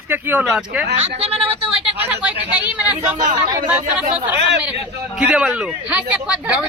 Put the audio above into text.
আজকে কি হলো আজকে? আজকে মানে হয়তো ওইটা কথা কইতে যাই, মানে শ্বশুর শাশুড়ি মেরেছে। কি দিয়ে মারলো? হাসে পথ ধরে।